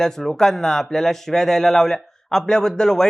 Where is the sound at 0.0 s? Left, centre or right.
Centre.